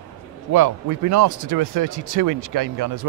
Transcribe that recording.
Well, we've been asked to do a 32-inch game gun as well.